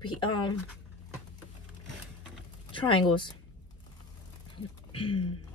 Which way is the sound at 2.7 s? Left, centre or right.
Centre.